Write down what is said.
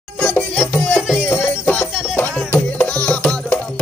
दिल के भेजा धड़केला हरदम।